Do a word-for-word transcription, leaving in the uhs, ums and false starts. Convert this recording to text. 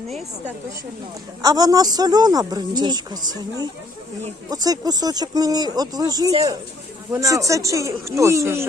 Ниста, то що надо. А вона сольона, бриндячка, це ні? Ні. Оцей кусочок мені одлежіть. Вона Чи це чи хтось уже?